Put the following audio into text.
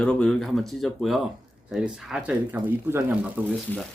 여러분 이렇게 한번 찢었고요. 자, 이렇게 살짝 이렇게 한번 이쁘장에 한번 놔둬보겠습니다.